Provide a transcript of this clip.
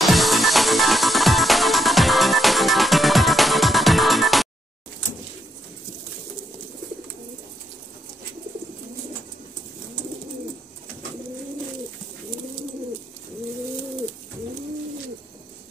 (no speech)